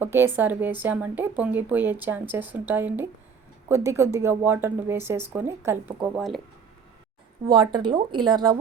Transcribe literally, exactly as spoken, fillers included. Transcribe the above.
ఒకేసారి వేసామంటే పొంగిపోయే ఛాన్సెస్ ఉంటాయండి. కొద్ది కొద్దిగా వాటర్ను వేసేసుకొని కలుపుకోవాలి. వాటర్లో ఇలా రవ్వ.